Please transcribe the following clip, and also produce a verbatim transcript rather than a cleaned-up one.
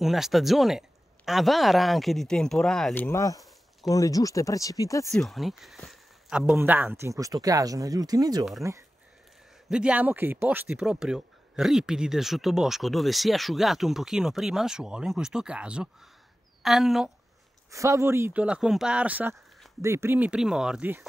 Una stagione avara anche di temporali, ma con le giuste precipitazioni, abbondanti in questo caso negli ultimi giorni, vediamo che i posti proprio ripidi del sottobosco, dove si è asciugato un pochino prima il suolo, in questo caso hanno favorito la comparsa dei primi primordi.